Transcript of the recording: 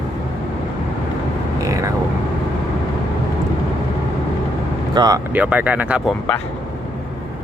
นี่นะครับผม ก็เดี๋ยวไปกันนะครับผมไป